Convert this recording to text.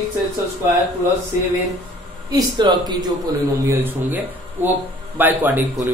6x square plus 7, इस तरह की जो पॉलिनोमियल्स होंगे वो बाइक्वाड्रिक।